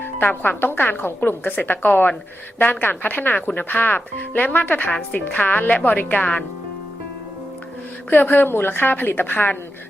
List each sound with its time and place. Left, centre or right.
0.0 s speech: left
8.1 s speech: left